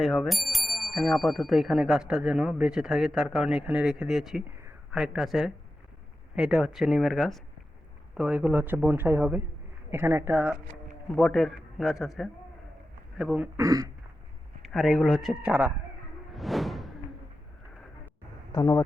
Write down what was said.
হবে। আমি আপাতত এখানে গাছটা যেন বেঁচে থাকে তার কারণে এখানে রেখে দিয়েছি। আরেকটা আছে, এটা হচ্ছে নিমের গাছ। তো এগুলো হচ্ছে বনসাই হবে। এখানে একটা বটের গাছ আছে এবং আর এগুলো হচ্ছে চারা। ধন্যবাদ।